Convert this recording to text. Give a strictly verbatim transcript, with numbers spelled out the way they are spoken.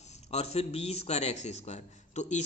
और फिर B square x square. तो इस।